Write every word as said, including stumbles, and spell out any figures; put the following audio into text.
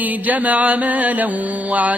جمع مالا.